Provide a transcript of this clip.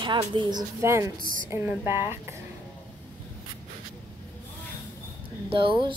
Have these vents in the back. Those.